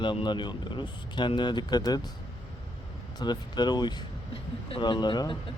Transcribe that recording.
Selamlar yolluyoruz. Kendine dikkat et. Trafiklere uy. Kurallara.